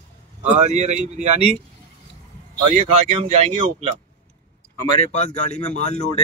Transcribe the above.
और ये रही बिरयानी, और ये खा के हम जाएंगे ओखला। हमारे पास गाड़ी में माल लोड है।